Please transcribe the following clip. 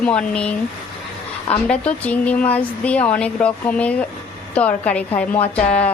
Morning. আমরা তো চিংড়ি মাছ দিয়ে অনেক রকমের তরকারি খাই, মোচা।